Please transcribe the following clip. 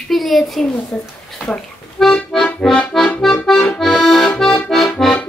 Spiele jetzt die Mutter.